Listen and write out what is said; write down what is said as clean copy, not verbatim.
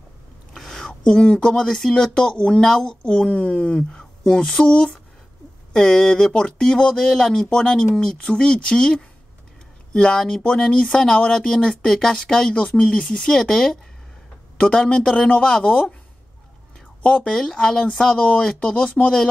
Un, ¿cómo decirlo esto? Un SUV deportivo de la nipona Mitsubishi. La nipona Nissan ahora tiene este Qashqai 2017 totalmente renovado. Opel ha lanzado estos dos modelos.